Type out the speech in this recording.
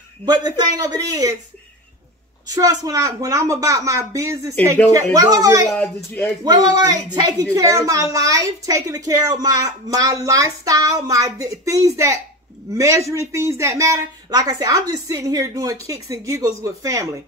But the thing of it is, trust when I'm about my business, taking care. Wait. Taking care of my life, taking care of my lifestyle, my things that measuring things that matter. Like I said, I'm just sitting here doing kicks and giggles with family.